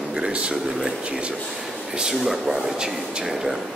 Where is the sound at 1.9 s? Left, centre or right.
Centre.